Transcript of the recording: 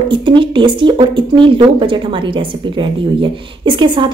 इतनी टेस्टी और इतनी लो बजट हमारी रेसिपी रेडी हुई है। इसके साथ।